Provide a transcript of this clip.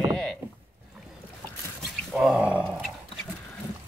Oh.